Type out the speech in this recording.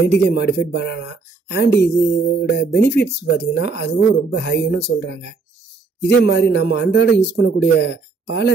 Genetically modified banana. And இதோட benefits பார்த்தீங்கன்னா அதுவும் ரொம்ப ஹைன்னு சொல்கிறாங்க. இதே மாதிரி நம்ம அன்றாட யூஸ் பண்ணக்கூடிய பல